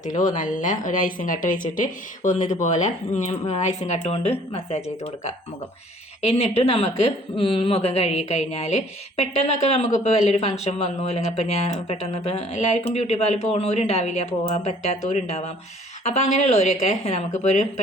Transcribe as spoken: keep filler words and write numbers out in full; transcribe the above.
നല്ല ഒരു ഐസും കട്ട വെച്ചിട്ട് ഒന്നിതുപോലെ ഐസും കട്ട കൊണ്ട് മസാജ് ചെയ്ത് കൊടുക്കാം മുഖം. എന്നിട്ട് നമുക്ക് മുഖം കഴുകി കഴിഞ്ഞാൽ പെട്ടെന്നൊക്കെ നമുക്കിപ്പോൾ വല്ലൊരു ഫംഗ്ഷൻ വന്നു, അല്ലെങ്കിൽ ഇപ്പം ഞാൻ പെട്ടെന്ന് ഇപ്പോൾ എല്ലാവർക്കും ബ്യൂട്ടി പാർലറിൽ പോകണവരുണ്ടാവില്ല, പോകാൻ പറ്റാത്തവരുണ്ടാവാം. അപ്പോൾ അങ്ങനെയുള്ളവരൊക്കെ നമുക്കിപ്പോൾ ഒരു.